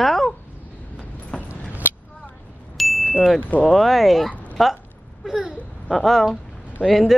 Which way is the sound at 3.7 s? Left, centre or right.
Centre.